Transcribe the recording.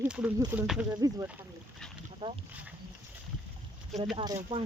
इकडून इकडून सगळं भिजवत टाकलं. आता इकडं दाऱ्या पाणी.